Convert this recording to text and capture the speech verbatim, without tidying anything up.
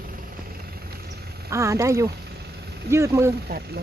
อ่าได้อยู่ ยืดมือ ตัดลง